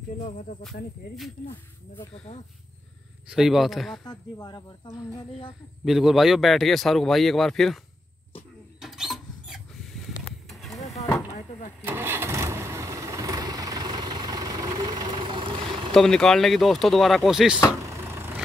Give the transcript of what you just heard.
चलो हमें तो पता नहीं, फिर भी इतना हमें तो पता। सही बात है, बिल्कुल भाई। वो बैठ गए शाहरुख भाई एक बार फिर। तो अब निकालने की दोस्तों दोबारा कोशिश।